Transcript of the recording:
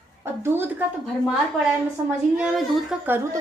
और दूध का तो भरमार पड़ा है, मैं समझ ही नहीं आया मैं दूध का करूँ तो।